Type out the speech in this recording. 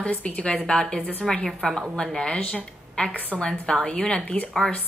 I wanted to speak to you guys about is this one right here from Laniege. Excellent value. Now these are